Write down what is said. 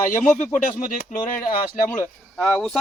MOP पोटॅशमध्ये chloride असल्यामुळं ऊसा.